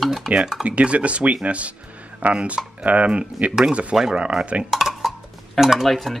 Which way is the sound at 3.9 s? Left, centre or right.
Centre.